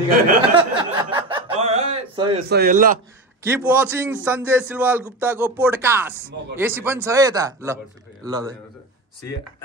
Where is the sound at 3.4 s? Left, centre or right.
Centre.